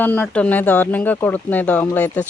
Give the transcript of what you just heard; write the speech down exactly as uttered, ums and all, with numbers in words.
అన్నట్టున్నాయి, దారుణంగా కొడుతున్నాయి దోమలు అయితే.